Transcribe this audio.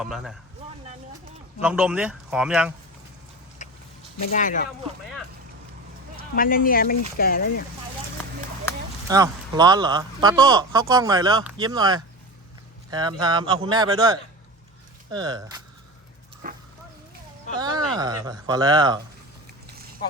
อมแล้วเนี่ย ลองดมดิหอมยัง ไม่ได้หรอก มันเนี่ยมันแก่แล้วเนี่ย อ้าวร้อนเหรอปาโต้เข้ากล้องหน่อยแล้ว ยิ้มหน่อยแทมทามเอาคุณแม่ไปด้วย เออพอแล้ว